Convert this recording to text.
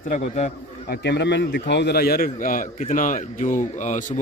तरह का होता है। कैमरामैन दिखाओ ज़रा यार, कितना जो सुबह।